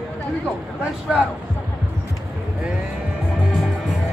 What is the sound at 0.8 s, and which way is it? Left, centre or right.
Speech, centre.